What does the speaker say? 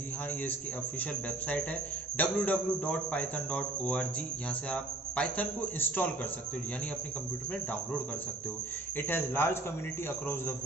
हाँ, ये इसकी ऑफिशियल वेबसाइट है www.python.org। यहाँ से आप पाइथन को इंस्टॉल कर सकते हो, यानी अपने कंप्यूटर में डाउनलोड कर सकते हो। It has large community across the